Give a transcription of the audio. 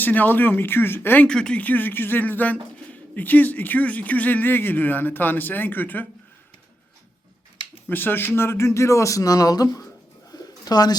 Alıyorum 200, en kötü 200 250'den 200 200 250'ye geliyor yani tanesi en kötü. Mesela şunları dün Dilovası'ndan aldım. Tanesi